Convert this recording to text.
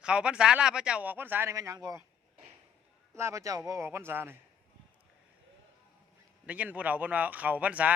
เข้าพรรษาลาพระเจ้าออกพรรษานี่แม่นหยังพ่อ ลาพระเจ้าบ่ออกพรรษานี่ ได้ยินผู้เฒ่าเพิ่นว่าเข้าพรรษา